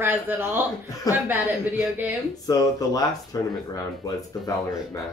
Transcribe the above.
At all. I'm bad at video games. So the last tournament round was the Valorant match.